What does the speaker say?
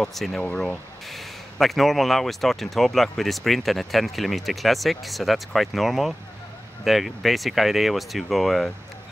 In the overall. Like normal now, we start in Toblach with a sprint and a 10-kilometer classic, so that's quite normal. The basic idea was to go a